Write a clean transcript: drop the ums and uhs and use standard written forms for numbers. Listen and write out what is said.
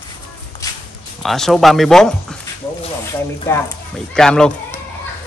Mã số 34. 4 cũng là một cây mỹ cam. Mỹ cam luôn.